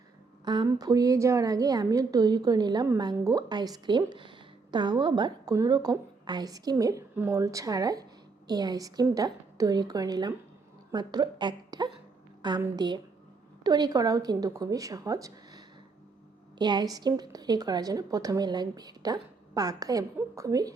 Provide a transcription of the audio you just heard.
আম ফুরিয়ে যাওয়ার আগে আমিও তৈরি করে নিলাম mango ice cream. তাও আবার কোনো রকম আইসক্রিমের মোল ছাড়াই এই আইসক্রিমটা তৈরি করে নিলাম মাত্র একটা আম দিয়ে। তৈরি করাও কিন্তু খুবই সহজ। এই আইসক্রিমটা তৈরি করার জন্য প্রথমে লাগবে একটা পাকা এবং খুবই